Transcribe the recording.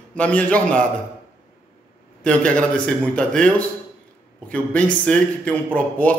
Na minha jornada. Tenho que agradecer muito a Deus, porque eu bem sei que tem um propósito.